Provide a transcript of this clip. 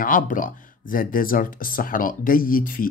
عبر the desert الصحراء. جيد في.